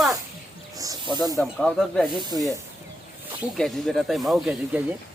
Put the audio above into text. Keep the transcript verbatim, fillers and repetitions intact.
બધાને ધમકાવતો જ બેસી તું એ. શું કહે છે બેટા, તઈ માવું કહે છે, કહે છે.